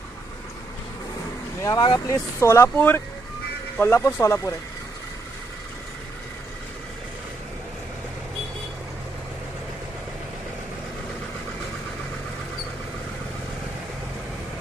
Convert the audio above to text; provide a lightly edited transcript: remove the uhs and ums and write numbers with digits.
या मागं आपली सोलापूर, कोल्हापूर सोलापूर आहे.